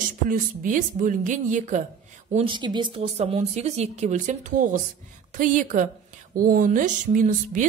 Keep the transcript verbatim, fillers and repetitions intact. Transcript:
Плюс бес бөлінген екі. Он үшке бесті қоссам, он сегіз, екіге бөлсем, тоғыз. Т екі он үш минус бес.